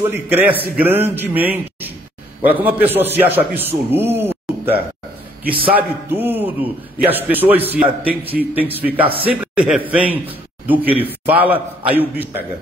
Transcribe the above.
Ele cresce grandemente. Agora, quando a pessoa se acha absoluta, que sabe tudo, e as pessoas têm que ficar sempre refém do que ele fala, aí o bicho pega.